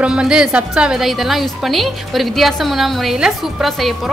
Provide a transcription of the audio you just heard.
அப்புறம் வந்து சப்சா விதை இதெல்லாம் யூஸ் பண்ணி ஒரு வித்தியாசமான முறையில் சூப்பராக செய்ய போகிறோம்.